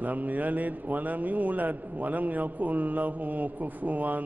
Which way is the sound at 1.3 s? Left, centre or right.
Right.